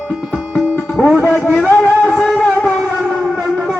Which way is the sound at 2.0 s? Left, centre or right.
Centre.